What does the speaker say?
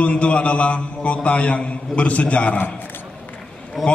Sawahlunto adalah kota yang bersejarah.